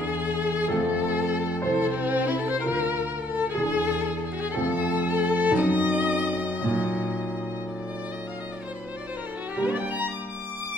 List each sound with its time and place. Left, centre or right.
0.1 s music: right
9.6 s violin: right